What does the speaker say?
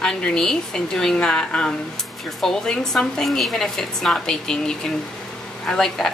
Underneath and doing that, if you're folding something, even if it's not baking, you can, I like that.